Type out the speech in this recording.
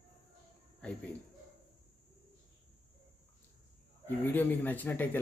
అయిపోయింది. ఈ వీడియో మీకు నచ్చినట్టయితే.